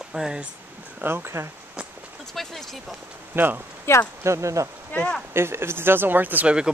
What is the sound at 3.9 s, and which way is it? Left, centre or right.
Speech, left.